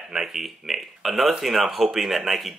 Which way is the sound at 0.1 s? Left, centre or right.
Centre.